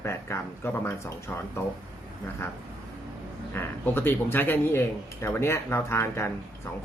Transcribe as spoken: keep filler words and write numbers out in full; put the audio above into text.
แปด กรัมก็ประมาณ สอง ช้อนโต๊ะนะครับ อ่าปกติผมใช้แค่นี้เอง แต่วันนี้เราทานกัน สอง